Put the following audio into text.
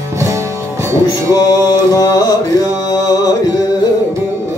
Kuş konar yaylımına.